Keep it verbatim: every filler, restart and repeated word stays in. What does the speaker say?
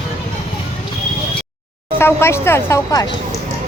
सावकाश चल, सावकाश.